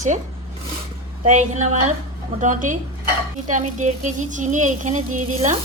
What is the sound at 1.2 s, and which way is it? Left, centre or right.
Speech, right.